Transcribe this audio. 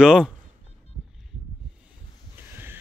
Co?